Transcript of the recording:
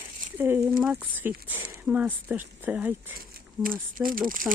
Max Fit Master Tight Master.